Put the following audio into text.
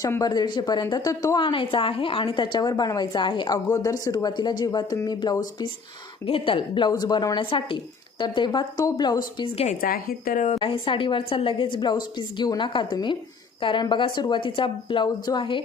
100-150पर्यंत, तर तो आणायचा आहे आणि त्याच्यावर बनवायचा आहे. अगोदर सुरुवातीला जेव्हा तुम्ही ब्लाऊज पीस घेताल ब्लाऊज बनवण्यासाठी, तर तेव्हा तो ब्लाऊज पीस घ्यायचा आहे. तर आहे साडीवरचा लगेच ब्लाऊज पीस घेऊ नका तुम्ही, कारण बघा सुरुवातीचा ब्लाऊज जो आहे.